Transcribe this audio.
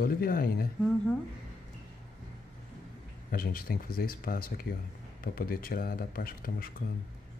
Aliviar aí, né? Uhum. A gente tem que fazer espaço aqui, ó, pra poder tirar da parte que tá machucando.